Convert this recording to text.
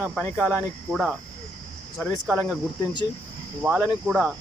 పని కాలానికి కూడా సర్వీస్ కాలంగా గుర్తించి వాళ్ళని కూడా.